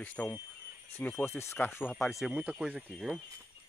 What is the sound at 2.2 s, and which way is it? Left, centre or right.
Speech, centre.